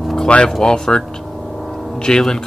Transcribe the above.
Clive Walford, Jalen.